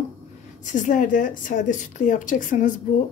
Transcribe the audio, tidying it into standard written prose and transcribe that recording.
Sizler de sade sütlü yapacaksanız bu